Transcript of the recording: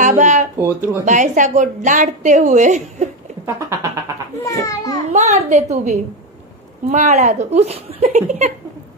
बाबा बाईसा को डांटते हुए मार दे तू भी मारा तो उस।